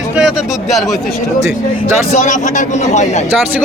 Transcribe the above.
দুধ দেওয়ার বৈশিষ্ট্য। জি। জার্সি জরা ফাটার কোনো ভয় নাই। জার্সি।